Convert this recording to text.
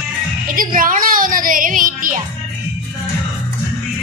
ഇത് ബ്രൗൺ ആവുന്നത് വരെ വെയിറ്റ് ചെയ്യാം.